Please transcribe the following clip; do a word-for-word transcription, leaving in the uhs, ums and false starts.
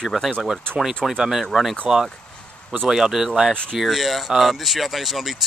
Year, but I think it's like, what, a twenty, twenty-five minute running clock was the way y'all did it last year. Yeah, uh, um, this year I think it's gonna be